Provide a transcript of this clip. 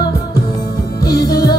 일들어.